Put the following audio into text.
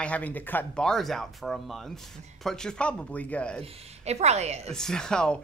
Having to cut bars out for a month, which is probably good. It probably is. So.